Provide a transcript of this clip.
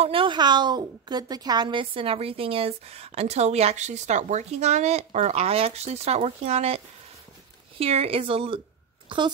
Don't know how good the canvas and everything is until we actually start working on it, or I actually start working on it. Here is a close.